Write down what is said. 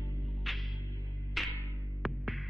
(no speech)